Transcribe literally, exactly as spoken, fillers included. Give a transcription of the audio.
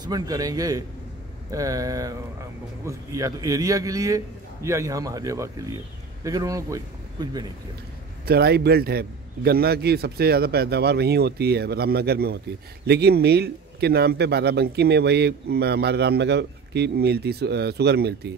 Investment करेंगे या तो एरिया के लिए या यहाँ महादेवा के लिए, लेकिन उन्होंने कोई कुछ भी नहीं किया। तराई बेल्ट है, गन्ना की सबसे ज़्यादा पैदावार वहीं होती है, रामनगर में होती है, लेकिन मिल के नाम पे बाराबंकी में वही हमारे रामनगर की मिल थी, शुगर मिल थी।